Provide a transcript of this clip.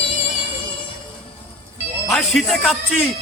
ভাই শীতে কাঁপছি।